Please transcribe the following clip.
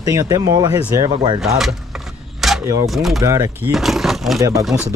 Tenho até mola reserva guardada em algum lugar aqui. Vamos ver a bagunça do